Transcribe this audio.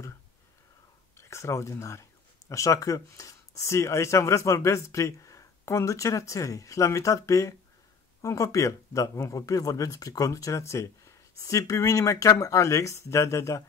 Extraordinare. Așa că, aici am vrut să vorbesc despre conducerea țării și l-am invitat pe un copil. Da, un copil vorbesc despre conducerea țării. Si pe mine mă cheamă Alex, da, da, da.